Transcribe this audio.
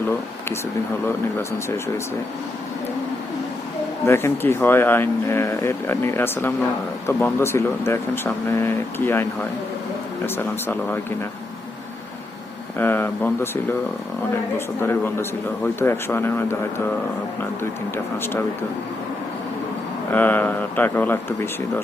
হলো, কিছুদিন হলো নির্বাচন শেষ হয়েছে। দেখেন কি হয় আইন। অ্যাসাইলাম তো বন্ধ ছিল, দেখেন সামনে কি আইন হয়, অ্যাসাইলাম চালু হয় কিনা। বন্ধ ছিল, অনেক বছর ধরে বন্ধ ছিল, হয়তো 100 আইনের মধ্যে হয়তো আপনার 2, 3টা 5টা হইতো, টাকাও লাগতো বেশি, 10।